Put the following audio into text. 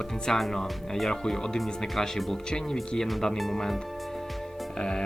Потенціально, я рахую, один із найкращих блокчейнів, які є на даний момент.